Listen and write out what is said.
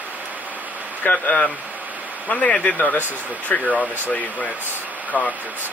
It's got one thing I did notice is the trigger, obviously, when it's cocked, it's